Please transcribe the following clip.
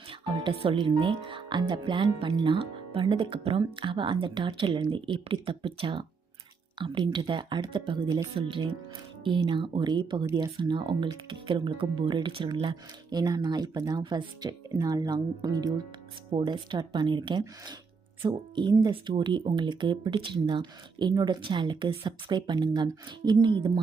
அவள்கிட்ட சொல்லியிருந்தேன். அந்த பிளான் பண்ணதுக்கப்புறம் அவள் அந்த டார்ச்சர்லேருந்து எப்படி தப்பிச்சா அப்படின்றத அடுத்த பகுதியில் சொல்கிறேன். ஏன்னா ஒரே பகுதியாக சொன்னால் உங்களுக்கு கேட்குறவங்களுக்கும் போர் அடிச்சிடும்ல. ஏன்னா நான் இப்போ தான் ஃபஸ்ட்டு நான் லாங் வீடியோஸ் போட ஸ்டார்ட் பண்ணியிருக்கேன். ஸோ இந்த ஸ்டோரி உங்களுக்கு பிடிச்சிருந்தா என்னோடய சேனலுக்கு சப்ஸ்கிரைப் பண்ணுங்கள். இன்னும் இது.